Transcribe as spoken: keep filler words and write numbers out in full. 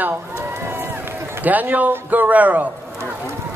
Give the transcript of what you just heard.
Daniel Guerrero.